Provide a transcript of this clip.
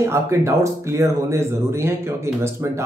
आपके doubts clear होने जरूरी हैं, क्योंकि इन्वेस्टमेंट।